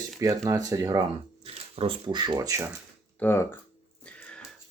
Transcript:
15 грам розпушувача. Так.